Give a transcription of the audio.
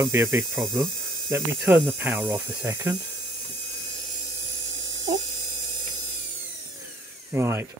Won't be a big problem. Let me turn the power off a second. Right.